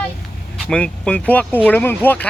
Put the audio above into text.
มึงพวกกูหรือมึงพวกใคร